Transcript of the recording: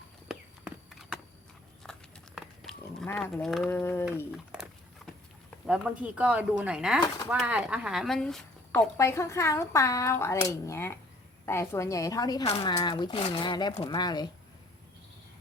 เก่งมากเลย แล้วบางทีก็ดูหน่อยนะ ว่าอาหารมันตกไปข้างๆหรือเปล่าอะไรอย่างเงี้ย แต่ส่วนใหญ่เท่าที่ทำมาวิธีนี้ได้ผลมากเลย